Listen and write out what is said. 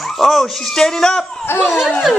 Oh, she's standing up!